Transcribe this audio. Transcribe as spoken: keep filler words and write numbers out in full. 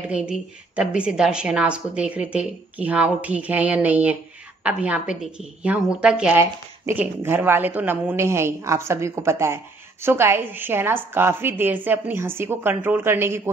गई थी, तब भी सिद्धार्थ शहनाज को देख रहे थे कि हाँ वो ठीक है या नहीं है। अब यहाँ पे देखिए, यहाँ होता क्या है, देखिए घर वाले तो नमूने हैं ही, आप सभी को पता है। सो गाइस, शहनाज काफ़ी देर से अपनी हंसी को कंट्रोल करने की कोशिश।